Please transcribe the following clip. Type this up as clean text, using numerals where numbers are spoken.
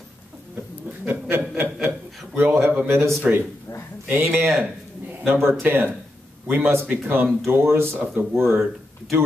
We all have a ministry. Amen. Number 10, we must become doers of the word.